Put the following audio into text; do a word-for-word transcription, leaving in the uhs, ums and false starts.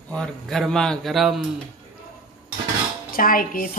और गर्मा गर्म चाय के।